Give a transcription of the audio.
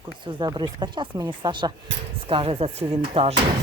Всю забризка. Зараз мені Саша скаже за цю вінтажність.